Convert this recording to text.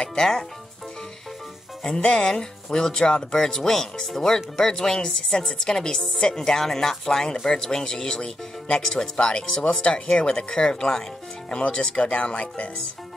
Like that. And then we will draw the bird's wings. The bird's wings, since it's going to be sitting down and not flying, the bird's wings are usually next to its body. So we'll start here with a curved line, and we'll just go down like this.